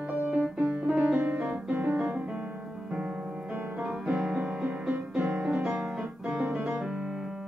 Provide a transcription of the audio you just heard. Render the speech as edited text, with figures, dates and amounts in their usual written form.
(no speech)